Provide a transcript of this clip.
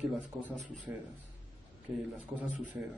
Que las cosas sucedan.